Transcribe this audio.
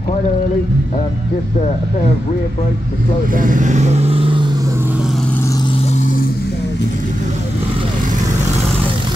Quite early, just a pair of rear brakes to slow it down.